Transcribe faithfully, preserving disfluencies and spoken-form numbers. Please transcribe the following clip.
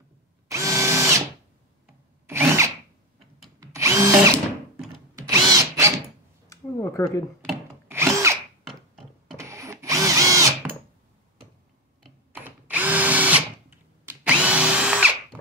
A little crooked.